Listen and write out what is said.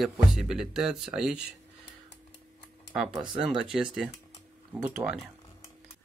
Posibilități aici, apăsând aceste butoane.